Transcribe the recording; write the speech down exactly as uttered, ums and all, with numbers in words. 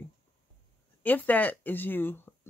If that is you,